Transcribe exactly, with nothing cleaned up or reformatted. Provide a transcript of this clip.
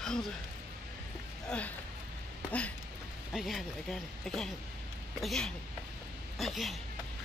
Hold on. Uh, uh, I got it, I got it, I got it, I got it, I got it.